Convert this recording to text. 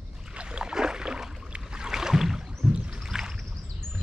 (no speech)